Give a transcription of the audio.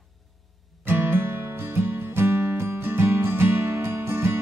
(no speech)